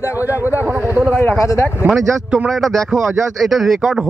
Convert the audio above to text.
মানে জাস্ট তোমরা এটা দেখো, জাস্ট এটা রেকর্ড।